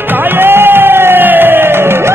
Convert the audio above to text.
தாயே.